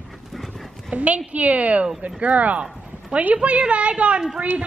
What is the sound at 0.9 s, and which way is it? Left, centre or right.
A woman's voice, right.